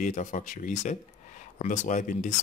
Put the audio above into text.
Data factory reset. I'm just wiping this.